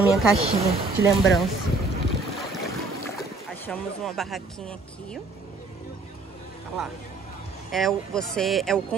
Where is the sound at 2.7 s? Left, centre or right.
Centre.